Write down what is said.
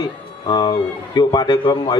त्यो पाठ्यक्रम।